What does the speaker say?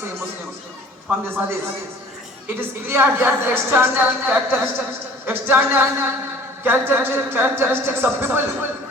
Muslim. From this hadith, it is clear that the external characteristics of people.